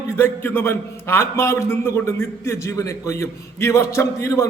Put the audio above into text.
വിതയ്ക്കുന്നവൻ ആത്മാവിൽ നിന്നുകൊണ്ട് നിത്യജീവനെ കൊയ്യും. ഈ വർഷം തീരുവാൻ.